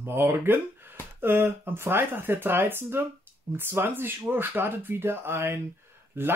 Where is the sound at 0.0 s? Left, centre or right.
Right.